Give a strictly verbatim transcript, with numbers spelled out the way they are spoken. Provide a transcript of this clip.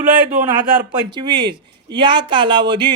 जुलै दोन हजार पंचवीस या कालावधीत.